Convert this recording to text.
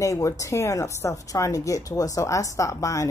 They were tearing up stuff trying to get to us, so I stopped buying.